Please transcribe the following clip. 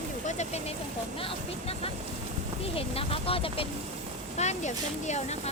อยู่ก็จะเป็นในส่วนของหน้าออฟฟิศนะคะ ที่เห็นนะคะก็จะเป็น บ้านเดี่ยวชั้นเดียวนะคะ